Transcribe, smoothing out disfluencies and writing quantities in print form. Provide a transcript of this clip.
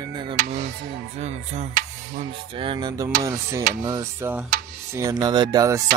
At the moon, I'm staring at the moon, I see another star, see another dollar sign.